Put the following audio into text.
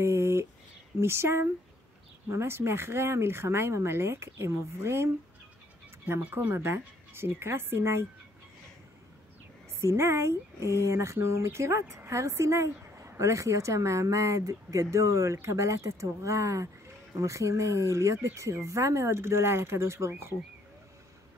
ומשם, ממש מאחרי המלחמה עם עמלק, הם עוברים למקום הבא, שנקרא סיני. סיני, אנחנו מכירות, הר סיני. הולך להיות שם מעמד גדול, קבלת התורה, הם הולכים להיות בקרבה מאוד גדולה לקדוש ברוך הוא.